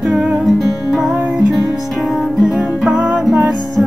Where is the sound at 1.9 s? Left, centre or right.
Centre.